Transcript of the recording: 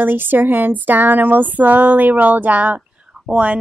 Release your hands down and we'll slowly roll down one.